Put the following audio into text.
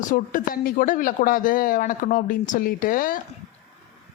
சொட்டு தண்ணி கூட விழக்கூடாது வணக்கணும் அப்படின்னு சொல்லிட்டு.